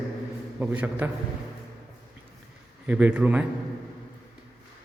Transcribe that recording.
बघू शकता, हे बेडरूम आहे.